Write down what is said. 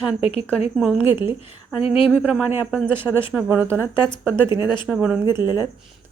छानपैकी कणिक मळून घेतली आणि नेहमीप्रमाणे आपण जशा दशम्या बनवतो ना त्याच पद्धतीने दशम्या बनवून घेतलेल्या आहेत.